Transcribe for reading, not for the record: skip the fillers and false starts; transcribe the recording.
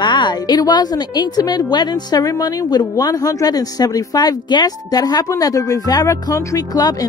It was an intimate wedding ceremony with 175 guests that happened at the Riviera Country Club in